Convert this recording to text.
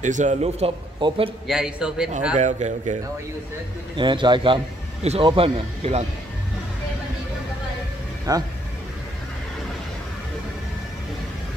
Is a rooftop open? Yeah, it's open. Okay. How are you, sir? Good to Yeah, ใช่ครับ It's open ที่รักฮะ.